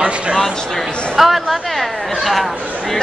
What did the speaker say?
Monsters. Oh, I love it.